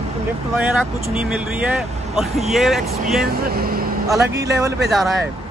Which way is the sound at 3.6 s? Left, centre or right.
Right.